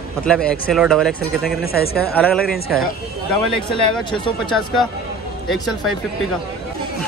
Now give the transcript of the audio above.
मतलब एक्सेल और double XL कितने कितने साइज़ का है? अलग अलग रेंज का है। डबल एक्सेल आएगा 650 का, एक्सेल 550 का।